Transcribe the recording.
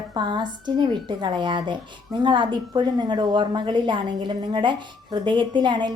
പാസ്റ്റിനെ വിട്ട് കളയാതെ നിങ്ങളതിപ്പോഴും നിങ്ങളുടെ ഓർമ്മകളിലാണെങ്കിലും നിങ്ങളുടെ ഹൃദയത്തിലാണെങ്കിലും.